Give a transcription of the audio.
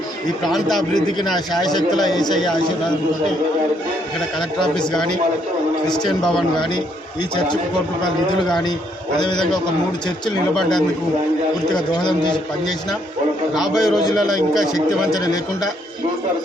ఈ ప్రాంత అభివృద్ధికి నా శాయశక్తుల ఏసయ్య ఆశీర్వాదంతో ఇక్కడ కలెక్టర్ ఆఫీస్ కానీ, క్రిస్టియన్ భవన్ కానీ, ఈ చర్చికు కోటి రూపాయల నిధులు కానీ, అదేవిధంగా ఒక 3 చర్చిలు నిలబడ్డందుకు పూర్తిగా దోహదం చేసి పనిచేసిన. రాబోయే రోజులలో ఇంకా శక్తి వంచన లేకుండా.